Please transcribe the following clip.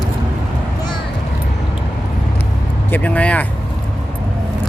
เก็บยังไงอ่ะ